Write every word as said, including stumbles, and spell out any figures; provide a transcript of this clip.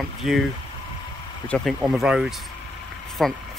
View, which I think on the road front.